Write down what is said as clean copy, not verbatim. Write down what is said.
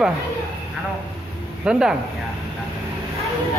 Apa? Anu. Rendang? Ya, rendang.